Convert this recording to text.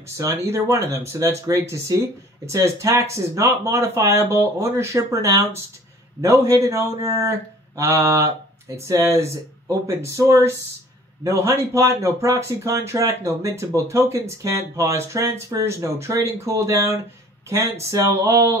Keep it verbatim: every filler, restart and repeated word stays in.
So on either one of them. So that's great to see. It says tax is not modifiable, ownership renounced, no hidden owner. Uh, it says open source, no honeypot, no proxy contract, no mintable tokens, can't pause transfers, no trading cooldown, can't sell all.